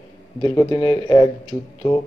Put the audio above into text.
দীর্ঘদিনের এক যুদ্ধ।